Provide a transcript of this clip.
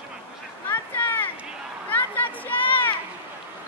Marcel! Wracać się!